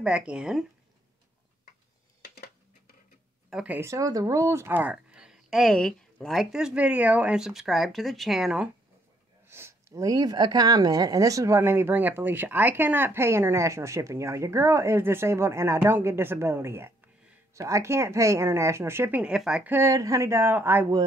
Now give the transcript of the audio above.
Back in. Okay, so the rules are: A, like this video and subscribe to the channel. Leave a comment, and this is what made me bring up Alicia. I cannot pay international shipping, y'all. Your girl is disabled, and I don't get disability yet. So I can't pay international shipping. If I could, honey doll, I would.